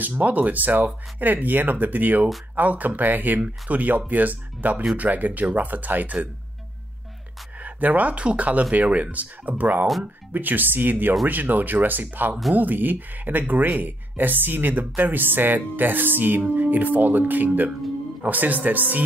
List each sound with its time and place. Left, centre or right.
0.0 s speech: right
7.5 s speech: right